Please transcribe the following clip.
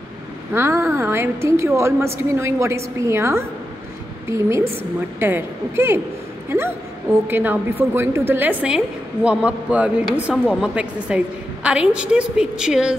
I think you all must be knowing what is pea. Huh? Pea means matar. Okay, है ना? Okay, now before going to the lesson, warm up, we'll do some warm up exercise. Arrange these pictures.